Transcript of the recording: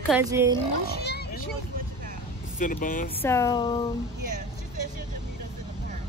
Cousin. Cinnabon. So. Yeah, she said she'll just meet us in the park.